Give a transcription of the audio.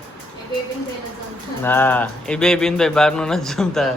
ના, એ બે બિનભાઈ બહારનું નથી જમતા.